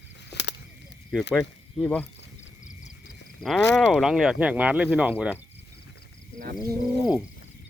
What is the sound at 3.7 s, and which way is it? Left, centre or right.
Speech, centre.